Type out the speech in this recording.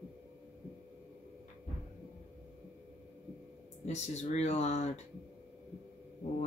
This is real odd.